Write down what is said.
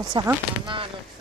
Саҕа.